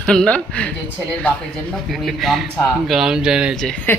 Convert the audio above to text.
জন্য। এই যে ছেলের বাপের জন্য পুরীর গামছা। গামছা এনেছে।